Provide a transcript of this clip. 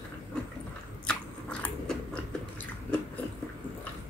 (no speech)